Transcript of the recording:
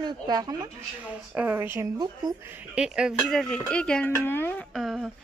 Le Parme, j'aime beaucoup. Et vous avez également.